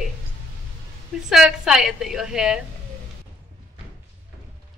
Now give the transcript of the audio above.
We're so excited that you're here.